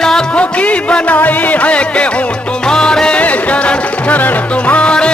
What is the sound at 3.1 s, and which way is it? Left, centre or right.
Music, left.